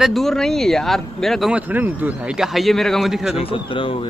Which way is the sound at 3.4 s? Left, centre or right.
Left.